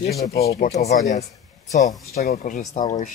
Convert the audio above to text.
Widzimy po opakowaniach, co, z czego korzystałeś.